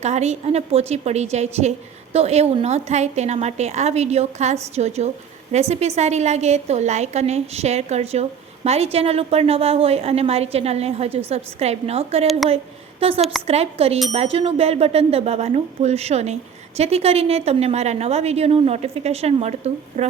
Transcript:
કાળી અને પોચી પડી જાય છે. તો એવું ન થાય તેના માટે આ વિડીયો ખાસ જોજો. રેસીપી સારી લાગે તો લાઇક અને શેર કરજો. મારી ચેનલ ઉપર નવા હોય અને મારી ચેનલને હજુ સબસ્ક્રાઈબ ન કરેલ હોય તો સબસ્ક્રાઈબ કરી બાજુનું બેલ બટન દબાવવાનું ભૂલશો નહીં, જેથી કરીને તમને મારા નવા વિડીયોનું નોટિફિકેશન મળતું રહે.